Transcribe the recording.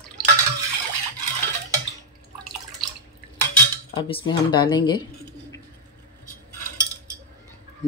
अब इसमें हम डालेंगे।